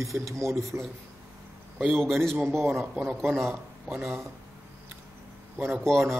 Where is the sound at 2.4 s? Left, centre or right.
Right.